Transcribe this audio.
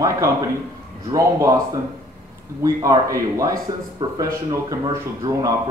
My company, DroneBoston, we are a licensed professional commercial drone operator.